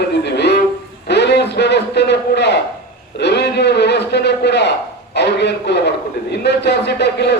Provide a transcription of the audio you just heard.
ಬಂದಿದ್ದೀವಿ. ಪೊಲೀಸ್ ವ್ಯವಸ್ಥೆನೂ ಕೂಡ, ರೆವಿನ್ಯೂ ವ್ಯವಸ್ಥೆನೂ ಕೂಡ ಅವ್ರಿಗೆ ಅನುಕೂಲ ಮಾಡಿಕೊಂಡಿದೆ. ಇನ್ನೂ ಚಾರ್ಜ್ ಶೀಟ್ ಹಾಕಿಲ್ಲ.